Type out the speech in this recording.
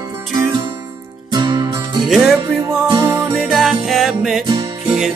For two. But everyone that I have met can.